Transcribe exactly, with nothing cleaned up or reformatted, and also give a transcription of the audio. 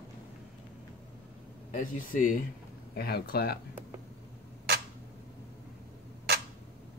As you see, I have clap.